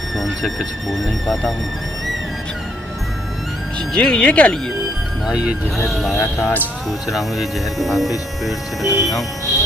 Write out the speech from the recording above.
तो उनसे कुछ बोल नहीं पाता हूँ। ये क्या लिए? भाई ये जहर लाया था आज, सोच रहा हूँ ये जहर खा के इस पेड़ से लटक जाऊँ।